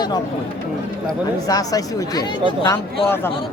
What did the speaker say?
90। আমি যা চাইছি ওইটাই, দাম পাওয়া যাবে না।